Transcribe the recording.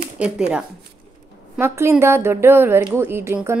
ಇರ್ತೀರಾ. ಮಕ್ಕಳಿಂದ ದೊಡ್ಡವರವರೆಗೂ ಈ ಡ್ರಿಂಕನ್ನು.